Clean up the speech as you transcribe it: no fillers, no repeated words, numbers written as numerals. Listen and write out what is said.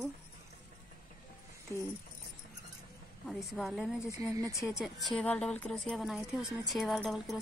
3। और इस वाले में जिसमें हमने 6 बार डबल क्रोशिया बनाई थी उसमें 6 बार डबल क्रोशिया।